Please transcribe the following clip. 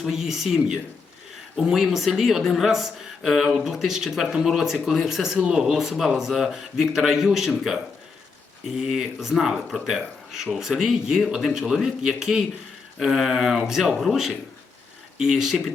Свої сім'ї. У моєму селі один раз у 2004 році, коли все село голосувало за Віктора Ющенка, і знали про те, що в селі є один чоловік, який взяв гроші і ще під.